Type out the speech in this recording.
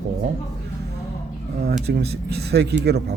지금 새 기계로.